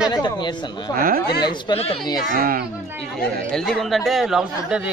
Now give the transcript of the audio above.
13 years అన్న. దీని life span 13 years. ఇది హెల్తీగా ఉందంటే లోపల ఫుడ్ అది.